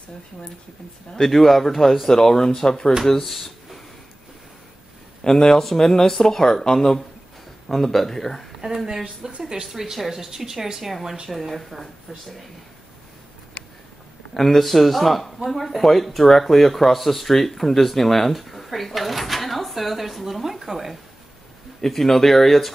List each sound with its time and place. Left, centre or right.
1.1 s speech: centre
3.3 s a sound: centre
5.2 s a man's voice: left
5.5 s speech: centre
7.7 s speech: centre
8.5 s a sound: centre
9.2 s a woman's voice: centre
14.3 s speech: centre
20.4 s speech: centre
21.8 s speech: centre